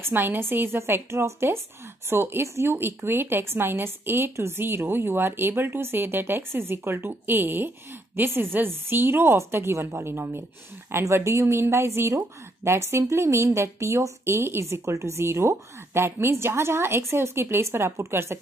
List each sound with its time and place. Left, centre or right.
0.0 s a woman's voice: right